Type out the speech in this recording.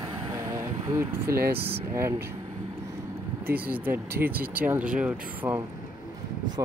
Good place, and this is the digital road from.